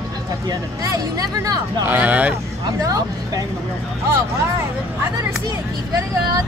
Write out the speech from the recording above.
At the end of it. Hey, you never know. No, All right. I'm banging the wheels. Oh, all right. Well, I better see it, Keith. You better go out.